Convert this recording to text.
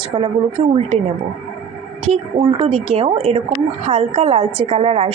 কাঁচকলাগুলোকে উল্টে নেব। ঠিক উল্টো দিকেও এরকম হালকা লালচে কালার।